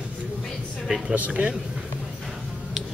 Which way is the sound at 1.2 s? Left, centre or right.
Right.